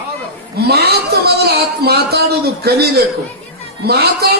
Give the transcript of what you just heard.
ಮಾತು ಮೊದಲು ಮಾತಾಡುವುದು ಕಲಿಬೇಕು. ಮಾತಾಡ.